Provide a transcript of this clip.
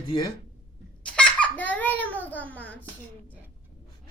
Diye. Döverim o zaman şimdi.